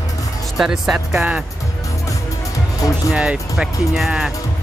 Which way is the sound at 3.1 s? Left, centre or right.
Centre.